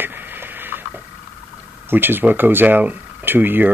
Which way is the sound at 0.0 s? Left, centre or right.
Right.